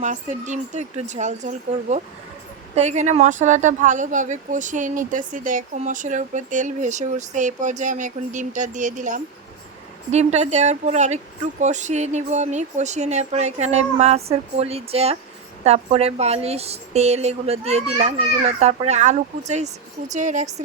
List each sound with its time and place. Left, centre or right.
0.0 s a woman's voice: right